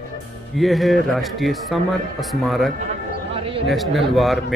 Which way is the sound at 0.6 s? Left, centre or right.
Centre.